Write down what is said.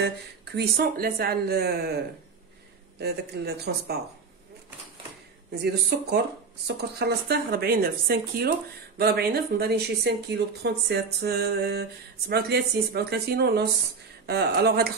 cuisson لا تاع داك ال transparent. نزيدو السكر. السكر خلصته 40,000، 5 كيلو ب 40,000. نضل نشري 5 كيلو ب 37، 37، 37 ونص. Alors هاد.